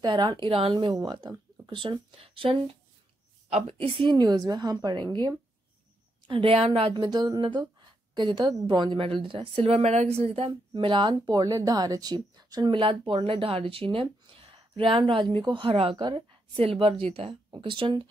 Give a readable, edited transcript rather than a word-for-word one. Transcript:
Tehran Iran में हुआ था। ओके स्टूडेंट, अब इसी न्यूज़ में हम पढ़ेंगे रेयान राज में तो न तो क्या जीता? ब्रॉन्ज मेडल जीता। सिल्वर मेडल किसने जीता? मिलान पोर्ले धारची। स्टूडेंट मिलान पोर्ले धारची ने रेयान राजमी को हराकर सिल्वर जीता है। Okay student.